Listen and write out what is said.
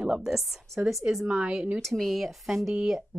I love this. So this is my new to me Fendi.